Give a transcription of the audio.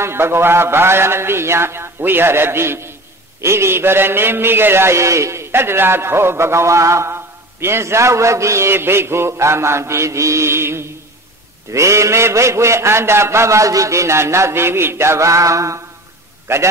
ဘဂဝါ ဗာရာဏသိယံ ဝိဟရတိ ဣသိပတနေ မိဂဒါယေ။ Tatra kho bhagavā pañcavaggiye bhikkhū āmantesi. Dveme bhikkhave antā pabbajitena na sevitabbaṃ.